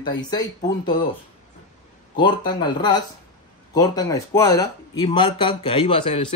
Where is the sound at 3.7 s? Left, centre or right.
Centre.